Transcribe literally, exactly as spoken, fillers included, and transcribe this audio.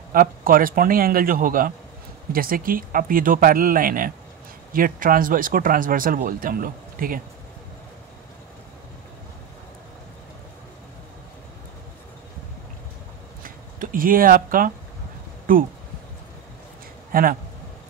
अब corresponding angle जो होगा, जैसे कि अब ये दो पैरेलल लाइन है, ये ट्रांसवर इसको ट्रांसवर्सल बोलते हैं हम लोग, ठीक है। तो ये है आपका टू, है ना।